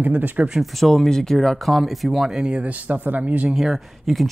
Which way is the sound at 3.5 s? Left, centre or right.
Centre.